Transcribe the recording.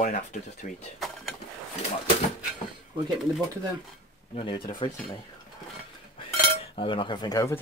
Morning after just to eat. We'll get me the butter then. You're near to the fridge, isn't me? I'm gonna knock everything over.